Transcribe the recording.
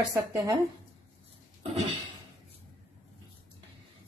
कर सकते हैं।